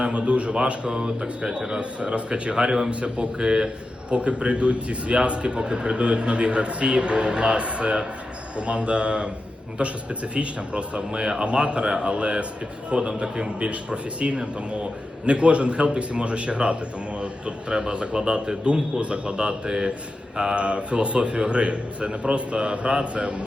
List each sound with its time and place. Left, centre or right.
0.0 s a man's voice: right
0.9 s a man's voice: right
1.8 s speech: right
2.6 s a man's voice: centre
2.9 s a man's voice: right
3.3 s a man's voice: right
4.1 s a man's voice: right
11.4 s a man's voice: right
11.9 s a man's voice: right
12.1 s a man's voice: right
13.7 s a man's voice: right
18.4 s a man's voice: right
20.3 s speech: centre
20.6 s a man's voice: right